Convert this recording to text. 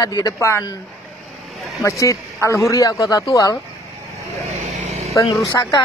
Di depan Masjid Al-Hurriyah Kota Tual, pengrusakan.